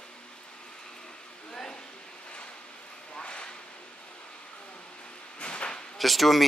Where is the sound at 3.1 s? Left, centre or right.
Left.